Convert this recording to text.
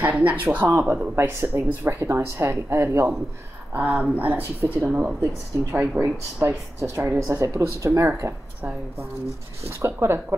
Had a natural harbour that basically was recognised fairly early on, and actually fitted on a lot of the existing trade routes, both to Australia, as I said, but also to America. So it was quite a